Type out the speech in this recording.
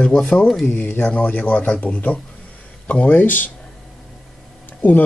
desguazó y ya no llegó a tal punto. Como veis, uno